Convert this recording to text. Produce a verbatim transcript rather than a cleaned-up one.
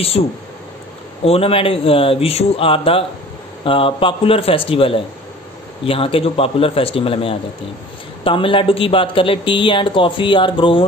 Vishu, Onam and Vishu are the popular festival है, यहाँ के जो पॉपुलर फेस्टिवल में आ जाते हैं। तमिलनाडु की बात कर ले, tea and coffee are grown।